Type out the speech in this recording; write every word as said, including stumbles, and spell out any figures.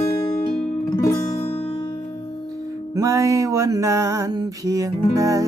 ไม่ว่านานเพียงใด